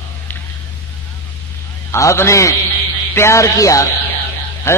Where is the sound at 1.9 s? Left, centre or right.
Left.